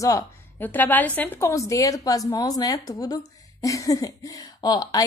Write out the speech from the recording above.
Ó, eu trabalho sempre com os dedos, com as mãos, né, tudo. Ó, aí